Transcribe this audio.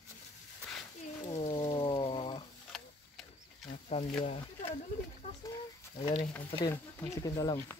Oh, makan dia. Taruh dulu di tasnya. Ayo nih, umpetin, masukin dalam.